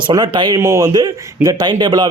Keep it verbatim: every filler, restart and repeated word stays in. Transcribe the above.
சொன்னால் டைமும் வந்து இங்கே டைம் டேபிளாக.